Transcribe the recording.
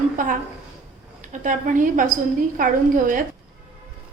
पहा. आता आपण ही बासुंदी काढून घेऊयात.